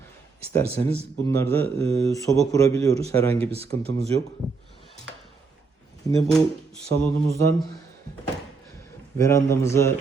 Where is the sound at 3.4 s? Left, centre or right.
Right.